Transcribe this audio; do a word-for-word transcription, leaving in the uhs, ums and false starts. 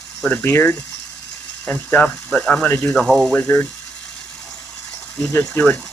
for the beard and stuff, but I'm gonna do the whole wizard. You just do it.